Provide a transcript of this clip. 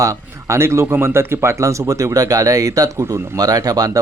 अनेक लोक म्हणतात की पाटलांसोबत एवढ्या गाड्या येतात कुठून? मराठा बांधव.